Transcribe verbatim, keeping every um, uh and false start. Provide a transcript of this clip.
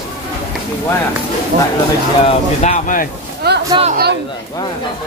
Quá à. Đại gia đình uh, Việt Nam ấy. Ờ, Quá.